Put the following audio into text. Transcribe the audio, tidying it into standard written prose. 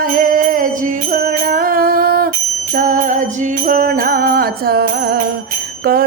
आहे जीवनाचा, जीवनाचा.